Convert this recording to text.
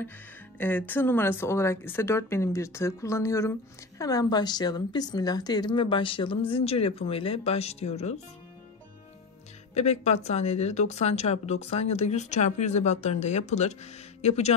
Tığ numarası olarak ise 4 milim bir tığ kullanıyorum. Hemen başlayalım. Bismillah diyelim ve başlayalım. Zincir yapımı ile başlıyoruz. Bebek battaniyeleri 90x90 ya da 100x100 ebatlarında yapılır. Yapacağım.